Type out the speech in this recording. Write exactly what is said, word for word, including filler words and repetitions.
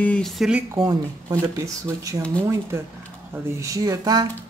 Silicone, quando a pessoa tinha muita alergia, tá?